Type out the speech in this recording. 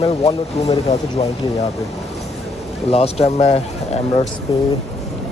1 और 2 मेरे ख्याल से ज्वाइंट ही है यहाँ पे। लास्ट टाइम मैं एमिरेट्स पे।